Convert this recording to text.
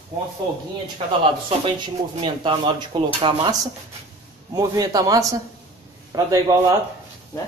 Com a folguinha de cada lado, só pra gente movimentar na hora de colocar a massa. Movimentar a massa pra dar igual lado, né?